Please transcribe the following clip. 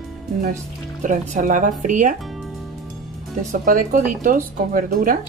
Nuestra ensalada fría de sopa de coditos con verdura.